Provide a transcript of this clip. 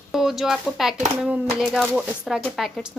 तो जो आपको पैकेट में वो मिलेगा वो इस तरह के पैकेट्स में।